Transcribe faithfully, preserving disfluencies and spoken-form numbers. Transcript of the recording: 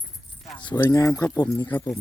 สวยงามครับผมนี่ครับผม